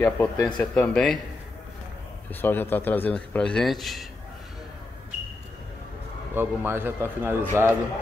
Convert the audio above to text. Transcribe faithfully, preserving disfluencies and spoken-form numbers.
E a potência também. O pessoal já tá trazendo aqui pra gente. Logo mais já tá finalizado.